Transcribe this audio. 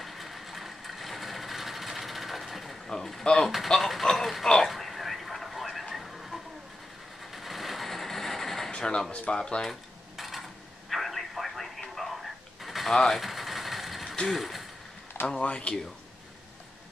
Uh oh. Uh oh. Uh oh. Uh oh. Oh! Turn on my spy plane. Friendly spy plane inbound. Hi. Dude, I don't like you.